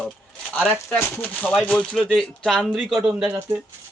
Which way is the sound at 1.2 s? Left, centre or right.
Left.